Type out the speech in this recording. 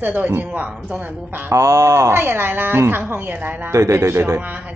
都已经往中南部发展。哦，他也来啦，长虹也来啦，对对对对对。啊，还。